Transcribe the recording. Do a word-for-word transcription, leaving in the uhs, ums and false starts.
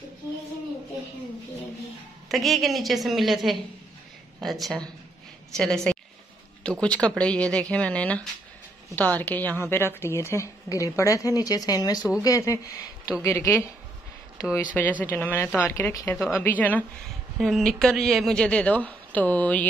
तकिए के नीचे से मिले थे। अच्छा चले सही। तो कुछ कपड़े ये देखे मैंने ना उतार के यहाँ पे रख दिए थे, गिरे पड़े थे नीचे से, इनमें सूख गए थे तो गिर गए, तो इस वजह से जो ना मैंने उतार के रखे हैं। तो अभी जो है ना निक्कर ये मुझे दे दो, तो ये।